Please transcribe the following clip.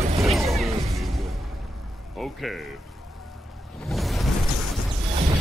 Shall serve me well. Okay.